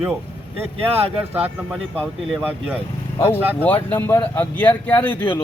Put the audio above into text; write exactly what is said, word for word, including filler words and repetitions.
ગયો એ ક્યાં આગળ સાત નંબરની પાવતી લેવા ગયો? હવે વોર્ડ નંબર અગિયાર ક્યારે થયેલો?